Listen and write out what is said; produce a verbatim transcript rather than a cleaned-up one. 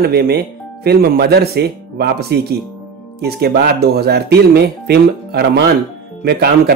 में film mother से वापसी की। इसके बाद दो हज़ार तीन में फिल्म अरमान में काम कर।